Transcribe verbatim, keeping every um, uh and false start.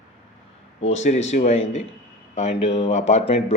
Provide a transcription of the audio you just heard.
OC receive అయింది and apartment.